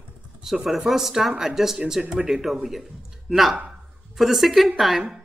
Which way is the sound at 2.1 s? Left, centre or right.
Centre.